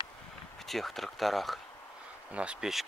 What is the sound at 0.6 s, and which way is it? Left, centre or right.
Speech, centre.